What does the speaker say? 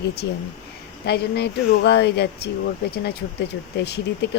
গেছি আমি, তাই জন্য একটু রোগা হয়ে যাচ্ছি ওর পেছনে ছুটতে ছুটতে। সিঁড়ি থেকে।